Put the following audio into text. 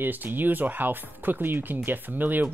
Is to use or how quickly you can get familiar.